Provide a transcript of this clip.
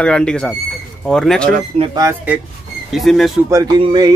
Guarantee के साथ। और नेक्स्ट अपने पास एक इसी में सुपर किंग में ही।